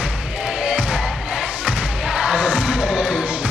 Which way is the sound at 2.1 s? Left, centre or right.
Right.